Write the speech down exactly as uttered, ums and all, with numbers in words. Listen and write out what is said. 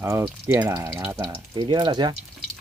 Okay na, nata. Pwede na na siya.